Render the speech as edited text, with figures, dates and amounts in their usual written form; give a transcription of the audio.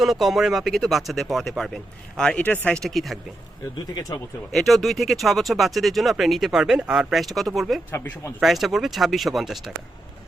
কোনো কোমরের মাপে কিন্তু বাচ্চাদের পরাতে পারবেন। আর এটার সাইজটা কি থাকবে? 2 থেকে 6 বছর। এটাও 2 থেকে 6 বছর বাচ্চাদের জন্য আপনি নিতে পারবেন। আর প্রাইসটা কত পড়বে? 2650। প্রাইসটা পড়বে 2650 টাকা।